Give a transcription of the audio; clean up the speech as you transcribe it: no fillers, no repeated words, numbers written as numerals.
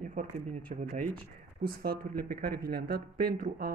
E foarte bine ce văd aici, cu sfaturile pe care vi le-am dat pentru a